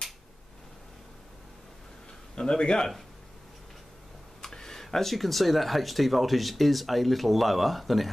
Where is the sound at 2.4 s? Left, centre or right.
Left.